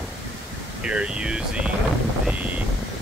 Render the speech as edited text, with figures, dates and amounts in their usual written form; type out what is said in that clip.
Here using the